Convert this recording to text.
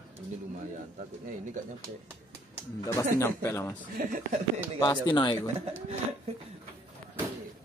Ini lumayan, takutnya ini gak nyampe. Enggak, pasti nyampe lah, Mas. Pasti naik gue.